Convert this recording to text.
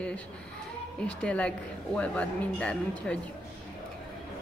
és tényleg olvad minden, úgyhogy.